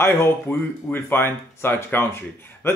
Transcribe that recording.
I hope we will find such country.